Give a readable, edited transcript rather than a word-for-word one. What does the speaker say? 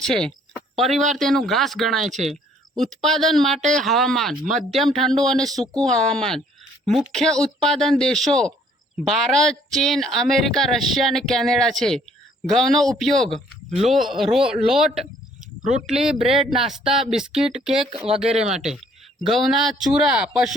છે. પરિવાર તેનું ઘાસ ગણાય છે. ઉત્પાદન માટે હવામાન: મધ્યમ ઠંડુ અને સૂકું હવામાન. મુખ્ય ઉત્પાદન દેશો ભારત, ચીન, અમેરિકા, રશિયા અને કેનેડા છે. ઘઉંનો ઉપયોગ લોટ, રોટલી, બ્રેડ, નાસ્તા, બિસ્કિટ, કેક વગેરે માટે. ઘઉંના ચૂરા પશુ.